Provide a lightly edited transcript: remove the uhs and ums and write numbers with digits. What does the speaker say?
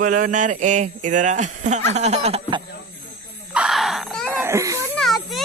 बोलवणार. ए इधर आ.